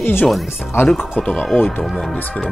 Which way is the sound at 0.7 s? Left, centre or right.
Left.